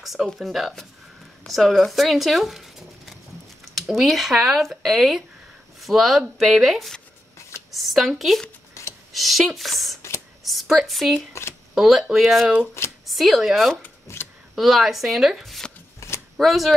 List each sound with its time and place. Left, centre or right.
0.0 s a sound: centre
0.4 s speech: centre
8.8 s a sound: left
9.1 s speech: centre
11.4 s speech: left
11.7 s speech: centre
14.1 s speech: left
14.5 s speech: centre
16.0 s shuffling cards: left
16.3 s speech: centre